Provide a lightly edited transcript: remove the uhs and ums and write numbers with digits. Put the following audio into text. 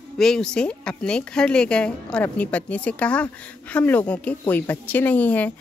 वे उसे अपने घर ले गए और अपनी पत्नी से कहा, हम लोगों के कोई बच्चे नहीं हैं।